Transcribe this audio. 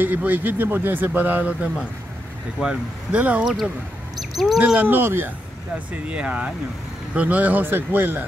¿Y qué tiempo tiene separada la otra hermana? ¿De cuál? De la otra, de la novia. Hace 10 años. Pero no dejó secuelas.